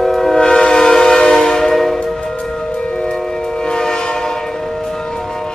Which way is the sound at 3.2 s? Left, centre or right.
Left.